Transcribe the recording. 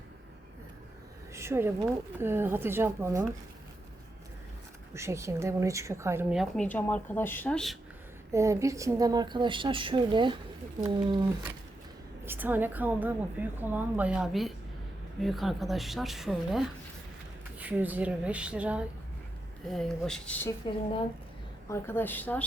Şöyle bu Hatice ablanın bu şekilde. Bunu hiç kök ayrımı yapmayacağım arkadaşlar. Birkin'den arkadaşlar şöyle iki tane kaldı. Bu büyük olan bayağı bir büyük arkadaşlar. Şöyle 225 lira yılbaşı çiçeklerinden arkadaşlar.